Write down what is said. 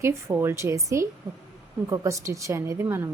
Fold చేసి ఇంకొక stitch అనేది మనం.